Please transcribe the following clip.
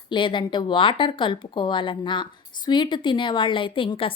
లేదంటే water కలుపుకోవాలన్నా, sweet తినేవాళ్ళైతే ఇంకా.